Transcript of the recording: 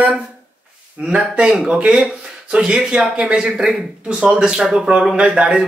Nothing. Okay, so ये थी आपकी amazing trick to solve this type of problem guys, that is.